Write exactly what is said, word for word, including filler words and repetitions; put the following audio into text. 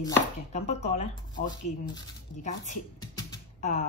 落嘅。咁不過咧，我見而家切啊。